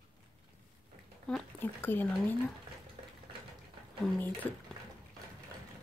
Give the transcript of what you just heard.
うん、ゆっくり飲みな。お水。